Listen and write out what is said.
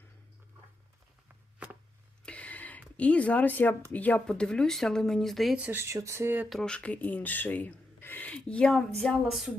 І зараз я подивлюся, але мені здається, що це трошки інший. Я взяла собі.